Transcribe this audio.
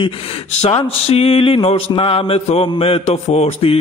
Σαν σιληνός να μεθώ με το φως.